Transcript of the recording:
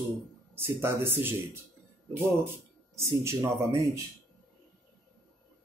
Se tá desse jeito. Eu vou sentir novamente.